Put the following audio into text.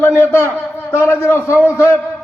नेता तानाजीराव सावंत साहेब.